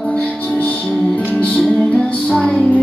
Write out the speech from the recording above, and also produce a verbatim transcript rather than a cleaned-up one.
只是一时的岁月。